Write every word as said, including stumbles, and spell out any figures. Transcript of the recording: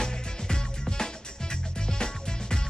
(no speech)